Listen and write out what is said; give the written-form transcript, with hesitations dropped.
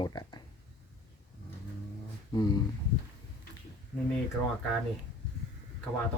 มดอ่ะ นี่กรองอากาศนี่ เขาว่า